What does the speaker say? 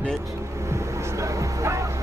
Bitch.